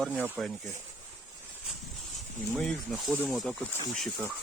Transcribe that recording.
Гарні опеньки. І ми їх знаходимо так от в кущиках.